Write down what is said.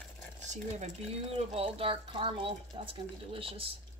See, we have a beautiful dark caramel. That's going to be delicious.